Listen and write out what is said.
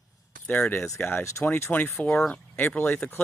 There it is, guys. 2024, April 8th eclipse.